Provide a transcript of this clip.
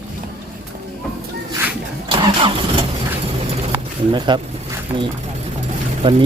เห็นไหมครับ นี่ วันนี้